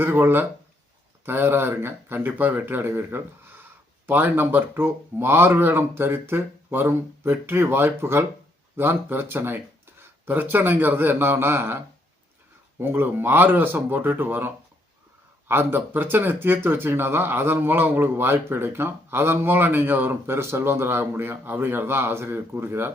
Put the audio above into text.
எதிர்கொள்ள தயாராக இருங்க, கண்டிப்பாக வெற்றி அடைவீர்கள். பாயிண்ட் நம்பர் 2, மாறுவேடம் தரித்து வரும் வெற்றி வாய்ப்புகள் தான் பிரச்சனை. பிரச்சனைங்கிறது என்னன்னா, உங்களுக்கு மாறு வேஷம் போட்டுட்டு வரும். அந்த பிரச்சனையை தீர்த்து வச்சிங்கன்னா தான் அதன் மூலம் உங்களுக்கு வாய்ப்பு கிடைக்கும். அதன் மூலம் நீங்கள் ஒரு பெரு செல்வந்தராக முடியும் அப்படிங்கிறது தான் ஆசிரியர் கூறுகிறார்.